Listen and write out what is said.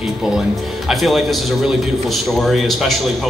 People, and I feel like this is a really beautiful story, especially.